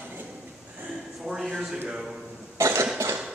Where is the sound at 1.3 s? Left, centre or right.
Centre.